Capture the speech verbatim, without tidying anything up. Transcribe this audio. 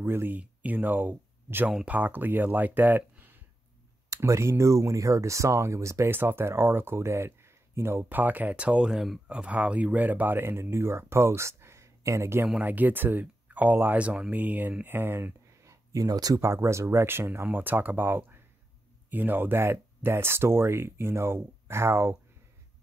Really, you know, Joan Paclia like that. But he knew when he heard the song, it was based off that article that, you know, Pac had told him of how he read about it in the New York Post. And again, when I get to All Eyez on Me and, and, you know, Tupac Resurrection, I'm gonna talk about, you know, that, that story, you know, how